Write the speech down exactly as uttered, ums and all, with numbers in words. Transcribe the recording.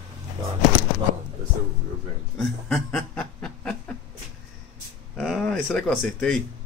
Tá, não, esse eu, eu vendo. Ah, e será que eu acertei?